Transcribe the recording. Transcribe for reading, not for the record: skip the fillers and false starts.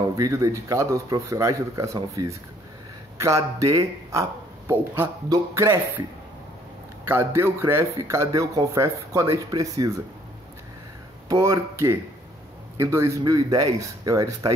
Um vídeo dedicado aos profissionais de educação física. Cadê a porra do CREF? Cadê o CREF? Cadê o CONFEF quando a gente precisa? Por quê? Em 2010 eu era estagiário.